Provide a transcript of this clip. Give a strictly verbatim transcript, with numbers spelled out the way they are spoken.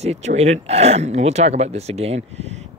Situated, we'll talk about this again.